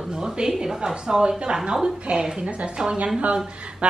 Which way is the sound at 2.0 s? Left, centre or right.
Right.